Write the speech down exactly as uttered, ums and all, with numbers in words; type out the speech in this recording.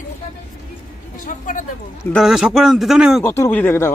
সব কটা দেবো। দাদা, সব করে দিতে না, কত বুঝে দেখে দেখো।